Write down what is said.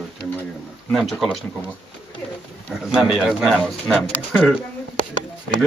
Nem, csak Kalasnyikovba. Nem ilyen, nem, nem. Igen?